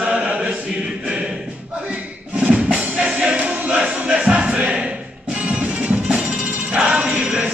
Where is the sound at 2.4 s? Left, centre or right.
Right.